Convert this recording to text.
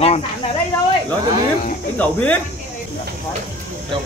Ngon. Ở đây thôi. Nói cho biết, cái cậu biết.